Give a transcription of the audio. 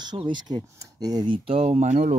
Veis que editó Manolo.